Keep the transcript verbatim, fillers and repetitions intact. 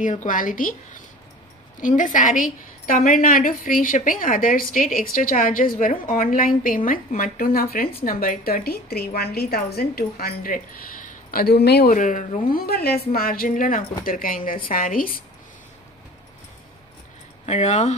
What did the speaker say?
Quality. இந்த saree Tamil Nadu free shipping, other state extra charges வரும். Online payment மட்டும்தான் friends. Number thirty three, only thousand two hundred. அதுவுமே ஒரு ரொம்ப less மார்ஜினில் நான் கொடுத்துருக்கேன் இந்த சாரீஸ். அழகாக.